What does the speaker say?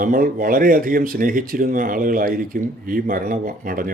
നമ്മൾ വളരെയധികം സ്നേഹിച്ചിരുന്ന ആളുകളായിരിക്കും ഈ മരണമടഞ്ഞവർ.